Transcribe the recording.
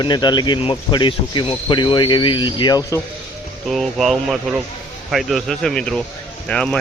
બને ત્યાં લગીન મગફળી સૂકી મગફળી હોય એવી લઈ આવશો તો ભાવમાં થોડોક ફાયદો થશે મિત્રો. ને આમાં.